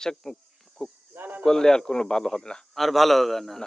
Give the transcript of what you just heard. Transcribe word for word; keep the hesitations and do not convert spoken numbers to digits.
করলে আর কোনো ভালো হবে না। আর ভালো হবে না। না।